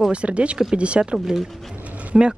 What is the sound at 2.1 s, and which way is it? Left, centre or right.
Speech, centre.